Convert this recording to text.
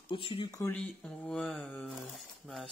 Au-dessus du colis, on voit